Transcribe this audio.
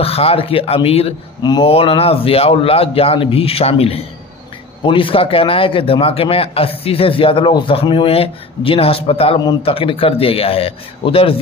खार के अमीर मौलाना ज़ियाउल्लाह जान भी शामिल हैं। पुलिस का कहना है कि धमाके में 80 से ज़्यादा लोग ज़ख्मी हुए हैं, जिन्हें अस्पताल मुंतकिल कर दिया गया है। उधर।